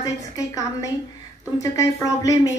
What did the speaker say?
जायचं काही काम नाही, तुमचं काही प्रॉब्लेम आहे.